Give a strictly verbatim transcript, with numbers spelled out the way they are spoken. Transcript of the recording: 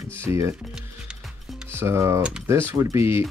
See it. So this would be